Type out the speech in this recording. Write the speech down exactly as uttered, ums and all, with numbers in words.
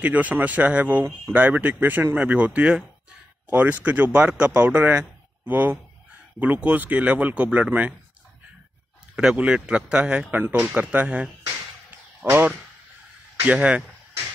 की जो समस्या है वो डायबिटिक पेशेंट में भी होती है और इसके जो बार्क का पाउडर है वो ग्लूकोज के लेवल को ब्लड में रेगुलेट रखता है, कंट्रोल करता है और यह।